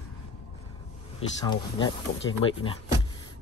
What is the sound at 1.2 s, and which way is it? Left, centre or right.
Speech, centre.